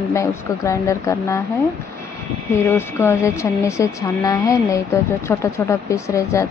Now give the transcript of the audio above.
में उसको ग्राइंडर करना है। फिर उसको जो छन्नी से छानना है, नहीं तो जो छोटा छोटा पीस रह जाता।